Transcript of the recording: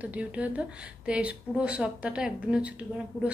Duty হতো। তো এই পুরো সপ্তাহটা একদিনও ছুটি করে পুরো।